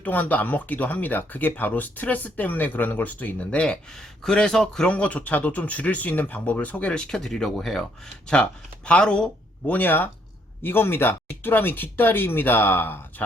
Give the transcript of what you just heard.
동안도 안 먹기도 합니다. 그게 바로 스트레스 때문에 그러는 걸 수도 있는데, 그래서 그런 거조차도 좀 줄일 수 있는 방법을 소개를 시켜 드리려고 해요. 자, 바로 뭐냐? 이겁니다. 귀뚜라미 뒷다리입니다. 자,